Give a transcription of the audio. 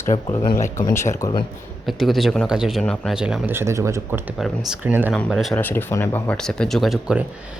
Subscribe করবেন, like, comment, share করবেন। ব্যক্তিগত যে কোনো কাজের জন্য আপনারা চাইলে আমাদের সাথে যোগাযোগ করতে পারবেন। স্ক্রিনে দেওয়া নাম্বারে সরাসরি ফোনে বা হোয়াটসঅ্যাপে যোগাযোগ করে।